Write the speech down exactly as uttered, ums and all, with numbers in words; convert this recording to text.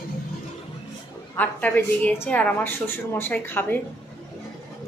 আটটা বেজে গিয়েছে আর আমার শ্বশুর মশাই খাবে।